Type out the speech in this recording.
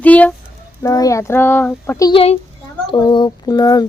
ને યાત્રા પતી ગઈ તો પૂનમ.